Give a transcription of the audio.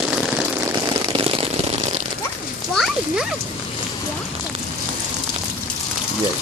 Why not? Yes.